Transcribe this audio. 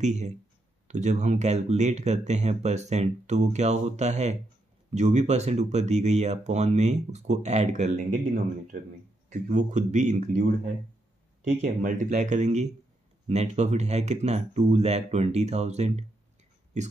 है। तो जब हम कैलकुलेट करते हैं परसेंट तो वो क्या होता है, जो भी परसेंट ऊपर दी गई है अपॉन में उसको ऐड कर लेंगे डिनोमिनेटर में, क्योंकि वो खुद भी इंक्लूड है। ठीक है, मल्टीप्लाई करेंगे, नेट प्रॉफिट है कितना, 2,20,000। इसको।